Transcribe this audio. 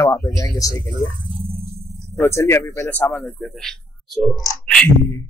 वहाँ पे जाएंगे स्टे के लिए। तो चलिए अभी पहले सामान रख देते हैं।